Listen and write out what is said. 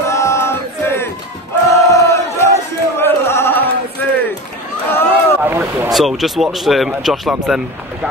So just watched Josh Lampsden.